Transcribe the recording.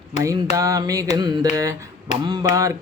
மைந்தா மிகுந்த வம்பார்.